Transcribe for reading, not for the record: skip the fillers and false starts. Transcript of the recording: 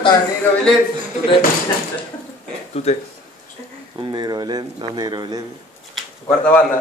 Negro Belén. Tute. Un negro Belén, dos negro Belén. Cuarta banda.